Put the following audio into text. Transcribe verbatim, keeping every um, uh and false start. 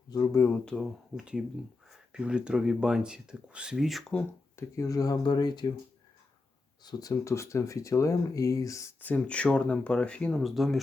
Зробив ото у тій півлітровій банці таку свічку, таких же габаритів, з оцим товстим фітілем і з цим чорним парафіном з домішкою.